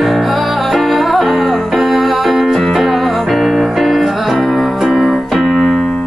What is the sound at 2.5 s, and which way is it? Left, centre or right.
Music, centre.